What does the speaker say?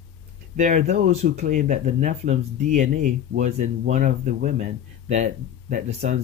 There are those who claim that the Nephilim's DNA was in one of the women that the sons